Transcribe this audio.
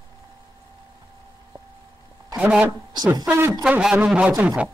台湾是非中华民国政府。